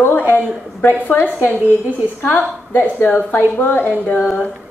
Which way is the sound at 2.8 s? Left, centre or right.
Left.